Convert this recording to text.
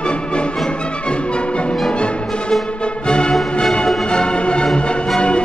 (no speech)